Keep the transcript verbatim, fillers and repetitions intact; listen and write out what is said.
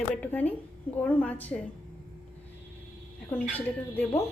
একটুখানি গরম আছে, এখন ছেলেকে দেবো।